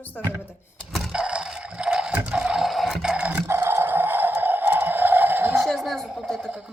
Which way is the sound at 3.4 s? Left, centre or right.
Right.